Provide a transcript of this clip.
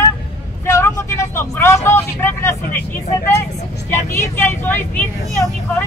Θεωρούμε ότι είναι στον πρώτο, ότι πρέπει να συνεχίσετε, γιατί η ίδια η ζωή δείχνει ότι χωρίς